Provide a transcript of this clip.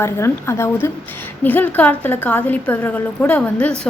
அதாவது நிகழ்காலத்தில் காதலிப்பவர்கள் கூட வந்து.